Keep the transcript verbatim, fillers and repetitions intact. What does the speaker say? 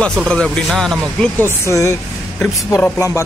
சொல்கிறது அப்படின்னா நம்ம குளுக்கோஸ் ட்ரிப்ஸ் போடுறப்பெல்லாம்.